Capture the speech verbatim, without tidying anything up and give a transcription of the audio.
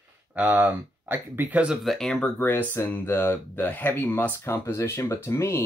Um, I, because of the ambergris and the, the heavy musk composition, but to me,